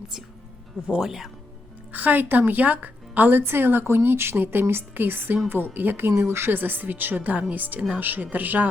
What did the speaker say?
Воля. Хай там як, але цей лаконічний та місткий символ, який не лише засвідчує давність нашої держави,